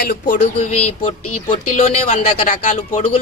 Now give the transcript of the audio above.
పొడుగువి, ఈ పొట్టిలోనే 100 రకాలు పొడుగులు.